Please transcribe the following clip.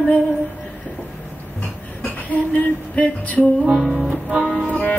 En el pecho.